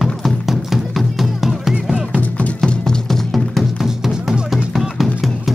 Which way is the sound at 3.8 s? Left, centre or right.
Centre.